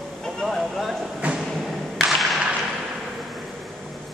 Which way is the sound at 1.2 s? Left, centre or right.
Centre.